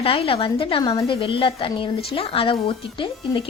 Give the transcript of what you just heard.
கடாயில் வந்து நம்ம வந்து வெள்ளை தண்ணி இருந்துச்சுன்னா அதை ஊற்றிட்டு இந்த